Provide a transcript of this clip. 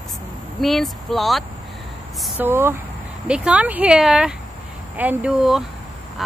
Means float. So they come here and do.